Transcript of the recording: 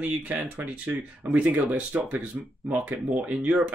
The UK and 22, and we think it'll be a stock pickers market more in Europe.